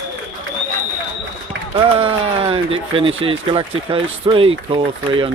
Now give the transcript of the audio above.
And it finishes Galacticos 3, Core 3.